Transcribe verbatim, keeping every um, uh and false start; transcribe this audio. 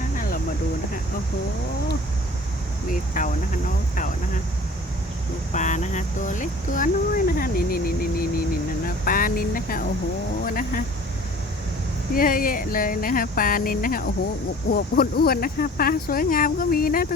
เรามาดูนะคะ โอ้โห มีเต่านะคะ น้องเต่านะคะ ดูปลานะคะ ตัวเล็กตัวน้อยนะคะ นี่นี่นี่นี่นี่นี่นี่นะปลานิลนะคะ โอ้โหนะคะ เยอะแยะเลยนะคะปลานิลนะคะ โอ้โหอวบๆอ้วนๆนะคะปลาสวยงามก็มีนะ